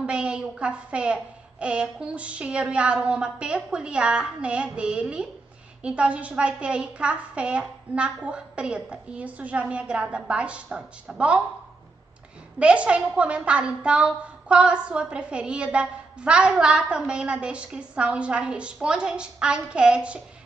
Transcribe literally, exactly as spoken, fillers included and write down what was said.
Aí o café é, com um cheiro e aroma peculiar, né, dele. Então, a gente vai ter aí café na cor preta. E isso já me agrada bastante, tá bom? Deixa aí no comentário, então, qual a sua preferida. Vai lá também na descrição e já responde a enquete.